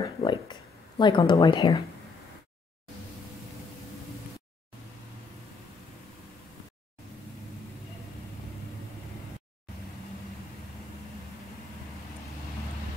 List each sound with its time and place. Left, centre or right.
0.2 s speech: centre